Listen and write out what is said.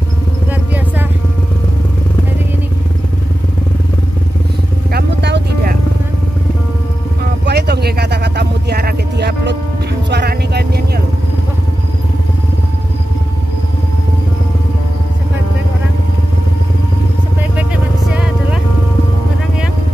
Luar biasa hari ini. Kamu tahu tidak? Apa itu nggih kata-kata mutiara ke diupload suarane kaya mbiyen ya lho. Sebaik-baik orang, sebaik-baiknya manusia adalah orang yang